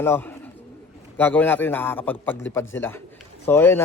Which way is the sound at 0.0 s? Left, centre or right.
Centre.